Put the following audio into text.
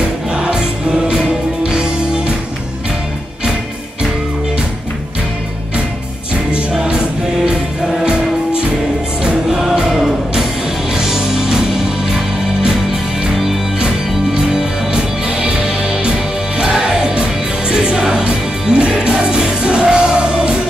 Classroom. Teachers leave their kids alone. Hey, teacher, leave those kids alone.